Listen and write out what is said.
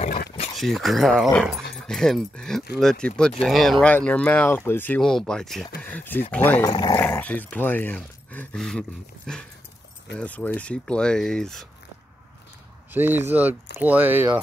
She growl and let you put your hand right in her mouth, but she won't bite you. She's playing. She's playing. That's the way she plays. She's a player.